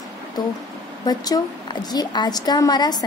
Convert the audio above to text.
तो बच्चों, ये आज का हमारा।